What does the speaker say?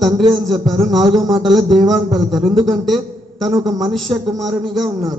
తండ్రి అని చెప్పారు, నాలుగో మాటలో దేవా అని పలికారు. ఎందుకంటే తను ఒక మనుష్య కుమారునిగా ఉన్నారు.